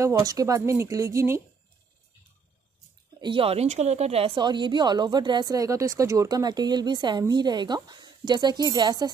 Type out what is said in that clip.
Wash के बाद में निकलेगी नहीं। ये ऑरेंज कलर का ड्रेस है और ये भी all over dress रहेगा, तो इसका जोड़ का मटेरियल भी सेम ही रहेगा। जैसा कि ड्रेस है।